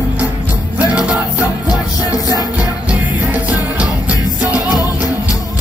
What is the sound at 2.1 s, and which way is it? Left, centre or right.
Music, left.